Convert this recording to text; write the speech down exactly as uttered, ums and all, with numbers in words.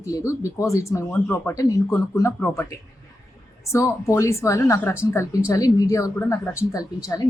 లేదు, because it's my own property, నేను కొనుక్కున్న property. So police వాళ్ళు నాకు రక్షణ కల్పించాలి, మీడియా వాళ్ళు కూడా నాకు రక్షణ కల్పించాలి.